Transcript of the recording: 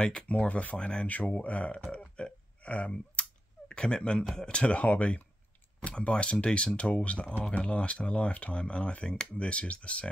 Make more of a financial commitment to the hobby and buy some decent tools that are going to last them a lifetime. And I think this is the set.